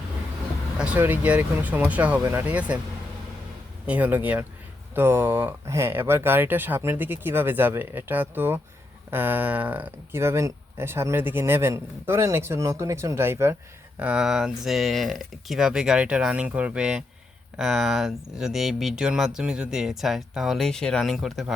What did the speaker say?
আশা করি গিয়ারে কোনো সমস্যা হবে না, ঠিক আছে? এই হলো গিয়ার। তো হ্যাঁ, এবার গাড়িটা সামনের দিকে কিভাবে যাবে, এটা তো কিভাবে সামনের দিকে নেবেন। ধরেন একজন নতুন একজন ড্রাইভার যে কিভাবে গাড়িটা রানিং করবে, যদি এই ভিডিওর মাধ্যমে যদি চায় তাহলেই সে রানিং করতে পারবে।